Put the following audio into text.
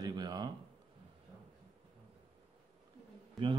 이고요. 주변.